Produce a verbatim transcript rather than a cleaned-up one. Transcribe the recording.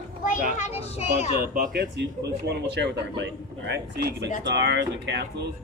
Got a bunch of buckets. You, which one we'll share with everybody. All right. So you can make stars and castles.